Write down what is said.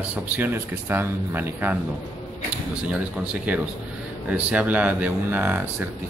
Las opciones que están manejando los señores consejeros, se habla de una certificación.